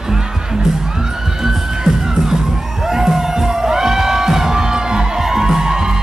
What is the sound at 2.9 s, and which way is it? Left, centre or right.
Music, centre.